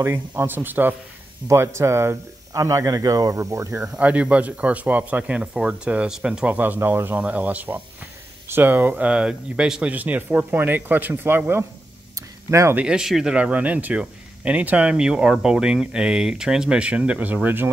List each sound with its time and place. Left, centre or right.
0.4 s speech: right
1.5 s speech: right
3.8 s speech: centre
6.6 s speech: right
12.2 s a sound: right
12.7 s speech: centre